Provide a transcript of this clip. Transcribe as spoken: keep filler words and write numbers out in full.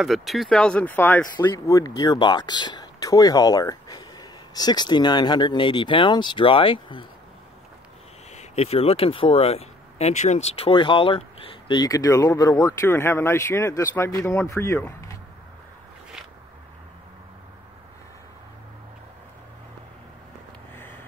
The two thousand five Fleetwood Gearbox Toy Hauler, sixty-nine hundred eighty pounds, dry. If you're looking for an entrance toy hauler that you could do a little bit of work to and have a nice unit, this might be the one for you.